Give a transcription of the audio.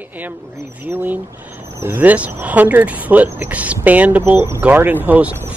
I am reviewing this 100-foot expandable garden hose.